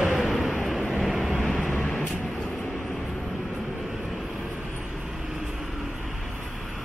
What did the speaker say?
(no speech)